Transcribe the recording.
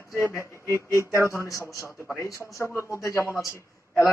এই 13 ধরনের সমস্যা হতে পারে। এই সমস্যাগুলোর মধ্যে যেমন আছে।